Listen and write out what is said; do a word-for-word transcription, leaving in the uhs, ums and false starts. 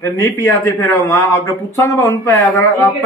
नहीं पिया थे फिर वहाँ आगे पूछांगे उन पे, अगर आप।